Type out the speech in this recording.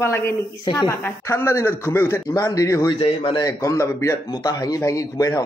লাগে নেকি চাহ বাকাই। ঠাণ্ডা দিনত ঘুমে উঠে ইমান দেৰি হৈ যায়, মানে গম নাপায়, বিৰাট মোটা ভাঙি ভাঙি ঘুমাই থাকোঁ।